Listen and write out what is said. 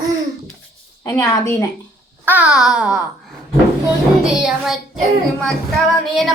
ഇനി ആദീനെ. ആ കൊഞ്ചിയ മറ്റൊരു മക്കളെ നീ എന്നെ.